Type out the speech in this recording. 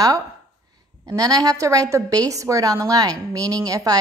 Out. And then I have to write the base word on the line, meaning if I